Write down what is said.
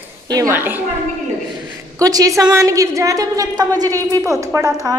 ये वाले कुछ ही सामान गिर जाए जब रेता बजरी भी बहुत पड़ा था।